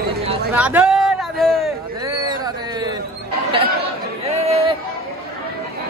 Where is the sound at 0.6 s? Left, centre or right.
Centre.